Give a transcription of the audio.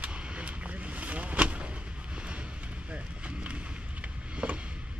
But.